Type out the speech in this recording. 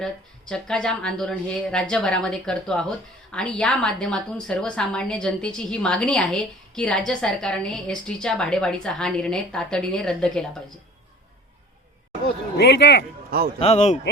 चक्काजाम आंदोलन हे राज्यभरामध्ये करतो आहोत आणि या माध्यमातून सर्वसामान्य जनतेची ही मागणी आहे की राज्य सरकारने एसटीच्या भाडेवाढीचा हा निर्णय तातडीने रद्द केला पाहिजे. रोल का? हा भाऊ.